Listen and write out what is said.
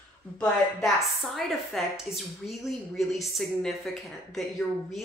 But that side effect is really, really significant, that you're really